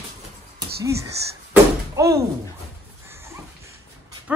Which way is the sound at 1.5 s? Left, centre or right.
Centre.